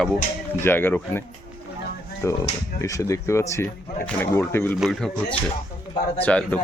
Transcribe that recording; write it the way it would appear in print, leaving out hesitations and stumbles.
যাবো জায়গার ওখানে। তো এসে দেখতে পাচ্ছি এখানে গোল টেবিল বৈঠক হচ্ছে, চায়ের দোকান।